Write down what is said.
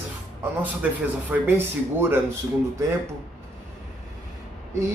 A nossa defesa foi bem segura no segundo tempo. E